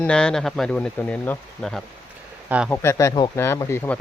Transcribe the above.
นะครับมาดูในตัวเน้นเนาะนะครับ6886นะบางทีเข้ามา